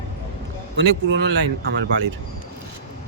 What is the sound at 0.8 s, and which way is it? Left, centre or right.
Speech, right.